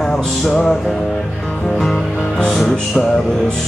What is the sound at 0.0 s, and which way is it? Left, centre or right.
Music, centre.